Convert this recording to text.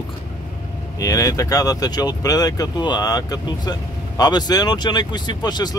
И не е така да тече отпреде, като се... Абе, все едно, че някой сипваше с.